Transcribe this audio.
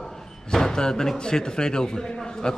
Dus daar ben ik zeer tevreden over.